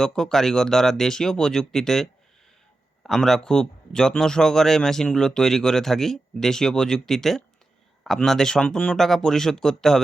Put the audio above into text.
দক্ষ কারিগর দ্বারা দেশীয় প্রযুক্তিতে আমরা খুব যত্ন সহকারে মেশিনগুলো তৈরি করে থাকি দেশীয় প্রযুক্তিতে। আপনাদের সম্পূর্ণ টাকা পরিশোধ করতে হবে।